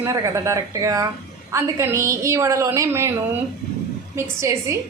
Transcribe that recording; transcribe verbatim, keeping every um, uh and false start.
తినరు కదా డైరెక్ట్గా, అందుకని ఈ వడలోనే నేను మిక్స్ చేసి.